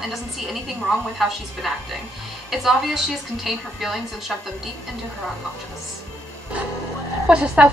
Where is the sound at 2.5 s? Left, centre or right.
Centre.